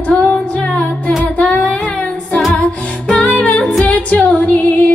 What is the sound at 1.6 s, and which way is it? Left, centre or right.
Child singing, centre.